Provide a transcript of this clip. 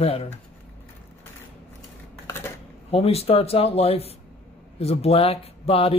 Pattern. Homie starts out life as a black body.